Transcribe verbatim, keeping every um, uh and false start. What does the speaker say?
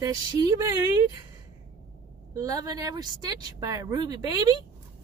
That she made. Loving Every Stitch by Ruby Baby.